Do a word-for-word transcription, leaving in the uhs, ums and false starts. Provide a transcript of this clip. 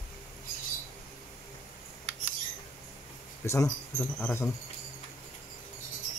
Ke sana, ke sana, arah sana.